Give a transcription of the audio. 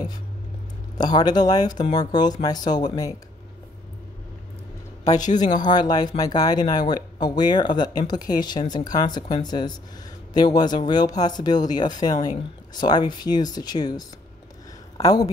The harder the life, the more growth my soul would make. By choosing a hard life, my guide and I were aware of the implications and consequences. There was a real possibility of failing, so I refused to choose. I will be